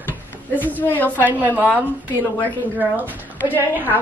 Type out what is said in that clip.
This is where you'll find my mom being a working girl. We're doing a house.